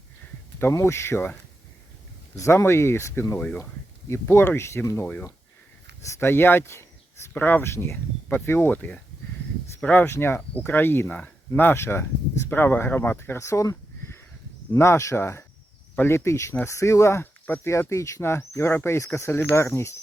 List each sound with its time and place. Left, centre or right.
0.7 s speech: left
2.3 s speech: left
6.1 s speech: left
7.3 s speech: left
7.6 s speech: left
14.8 s speech: left
17.4 s speech: left
17.7 s speech: left